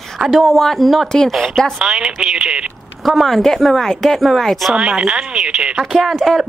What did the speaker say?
I don't want nothing that's Line muted. Come on, get me right, get me right, somebody. Line unmuted. I can't help.